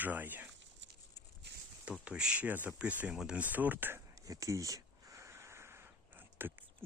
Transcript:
Тобто ще записуємо один сорт, який так.